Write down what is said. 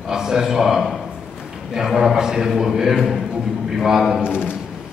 Acesso a... Tem agora a parceria do governo, público-privada do